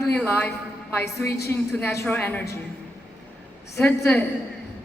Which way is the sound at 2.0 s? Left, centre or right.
Left.